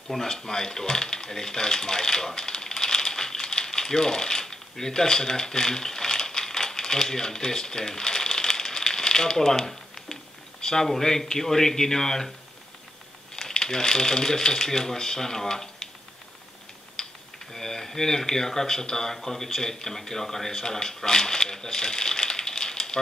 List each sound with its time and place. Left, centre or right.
0.1 s a sound: centre
10.6 s speech: centre
13.4 s speech: centre
17.0 s typing: centre
17.5 s speech: centre